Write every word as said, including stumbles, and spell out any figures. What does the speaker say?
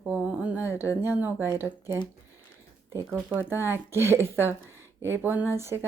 오늘은 현호가 이렇게 대구고등학교에서 일본어 시간.